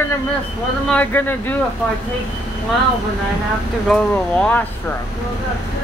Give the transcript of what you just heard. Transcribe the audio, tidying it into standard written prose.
Gonna miss. What am I gonna do if I take 12 and I have to go to the washroom? Well, that's